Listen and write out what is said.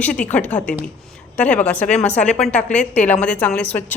अशी तिखट खाते मी. तर हे बघा, सगळे मसाले पण टाकले तेलामध्ये चांगले स्वच्छ.